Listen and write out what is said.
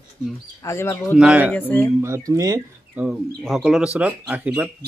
আজি আমাৰ বহুত ভাল লাগি আছে। তুমি সকলোৰে ওচৰত আশীৰ্বাদ।